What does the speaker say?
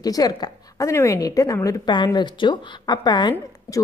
ചേർക്കാം. അതിന് വേണ്ടിയിട്ട് നമ്മളൊരു പാൻ വെച്ചു. ആ പാൻ